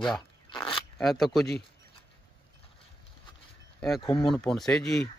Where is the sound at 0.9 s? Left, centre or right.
Centre.